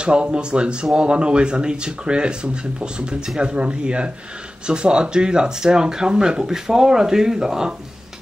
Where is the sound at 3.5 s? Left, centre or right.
Right.